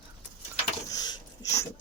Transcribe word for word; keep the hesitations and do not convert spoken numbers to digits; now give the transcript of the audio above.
Şu.